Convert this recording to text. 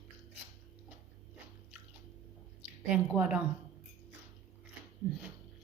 แตงกวาดอง